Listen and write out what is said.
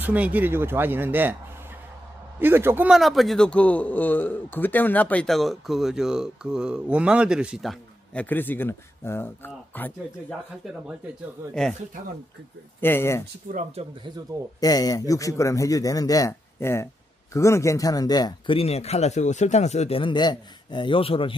수명이 길어지고 좋아지는데, 이거 조금만 나빠져도 그것 때문에 나빠졌다고 원망을 들을 수 있다. 예, 그래서 이거는, 약할 때나 뭐 할 때 설탕은 60g 정도 해줘도. 예, 60g 해줘도 되는데, 예, 그거는 괜찮은데, 그린에 칼라 쓰고 설탕을 써도 되는데, 예, 요소를.